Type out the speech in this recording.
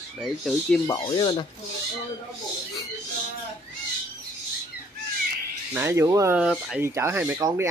Để trữ chim bổi á nè. Nãy Vũ tại vì chở hai mẹ con đi.